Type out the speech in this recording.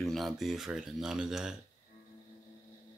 Do not be afraid of none of that.